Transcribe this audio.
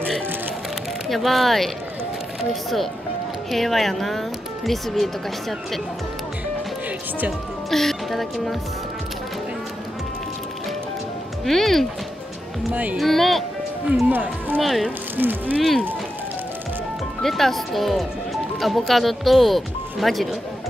やばい、美味しそう。平和やな。フリスビーとかしちゃって。しちゃって。いただきます。うん。うまい。うまっ。うん、うまい。うまい。うん。レタスとアボカドとバジル。